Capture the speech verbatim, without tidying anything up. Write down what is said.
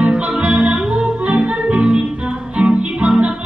Pag nadangog na kan bisita, si pagka.